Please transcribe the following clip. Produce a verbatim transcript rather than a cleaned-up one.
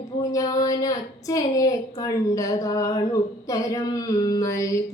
ഞാൻ അച്ഛനെ കണ്ടതാണുത്തരം നൽകി.